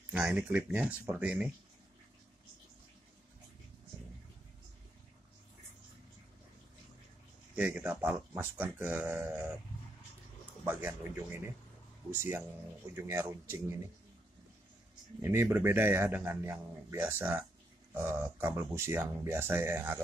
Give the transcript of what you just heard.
Nah, ini klipnya seperti ini. Oke, kita masukkan ke bagian ujung ini, busi yang ujungnya runcing ini. Ini berbeda ya dengan yang biasa, kabel busi yang biasa ya, yang agak